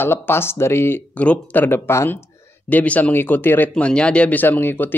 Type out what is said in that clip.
Lepas dari grup terdepan, dia bisa mengikuti ritmenya, dia bisa mengikuti.